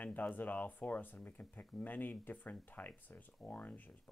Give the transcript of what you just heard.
does it all for us, and we can pick many different types. There's orange, there's